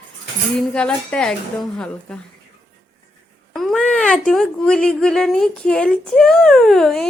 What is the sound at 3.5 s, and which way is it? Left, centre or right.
Speech, centre.